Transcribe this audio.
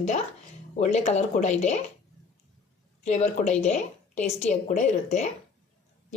ಒಳ್ಳೆ ಕಲರ್ ಕೂಡ ಇದೆ, ಫ್ಲೇವರ್ ಕೂಡ ಇದೆ, ಟೇಸ್ಟಿಯಾಗಿ ಕೂಡ ಇರುತ್ತೆ.